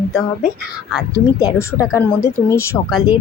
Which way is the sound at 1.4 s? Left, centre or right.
Centre.